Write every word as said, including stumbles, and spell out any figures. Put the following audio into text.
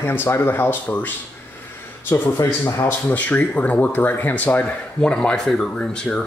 Hand side of the house first. So if we're facing the house from the street, we're gonna work the right-hand side. One of my favorite rooms here.